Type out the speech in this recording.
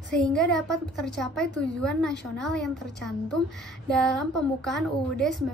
Sehingga dapat tercapai tujuan nasional yang tercantum dalam pembukaan UUD.